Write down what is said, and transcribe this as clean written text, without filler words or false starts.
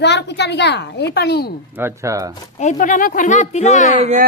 ଦୁଆରକୁ ଚାଲିଗା ଏଇ ପାଣି। ଆଚ୍ଛା। ଏଇପଟେ ଆମେ ଖରଗା ଥିଲା।